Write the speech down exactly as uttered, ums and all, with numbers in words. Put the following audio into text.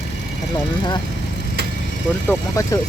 ถนนฮะ ฝนตกมันก็เฉอะ